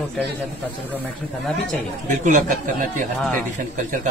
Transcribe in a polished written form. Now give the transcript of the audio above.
Tradition culture को maintain करना भी चाहिए। बिल्कुल करना चाहिए हर ट्रेडिशन कल्चर का।